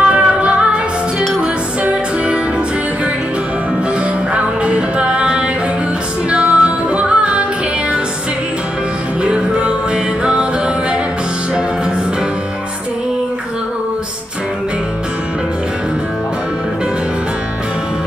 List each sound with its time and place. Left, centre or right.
0.0 s music: right
4.3 s music: right
9.2 s music: right